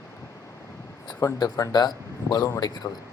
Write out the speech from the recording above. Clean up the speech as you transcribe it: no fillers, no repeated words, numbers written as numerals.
Different டிஃப்ரெண்ட்டாக balloon உடைக்கிறது.